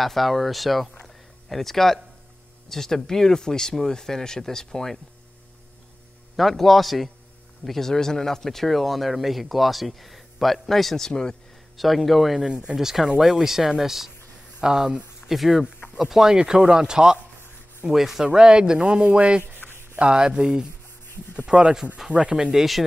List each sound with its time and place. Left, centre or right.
0.0 s speech: centre
1.0 s a sound: centre
2.7 s speech: centre
6.3 s speech: centre
11.7 s speech: centre
12.4 s speech: centre
15.2 s speech: centre
15.6 s speech: right
19.4 s rub: right
20.0 s speech: centre
21.1 s rub: left
21.5 s speech: right
22.3 s speech: centre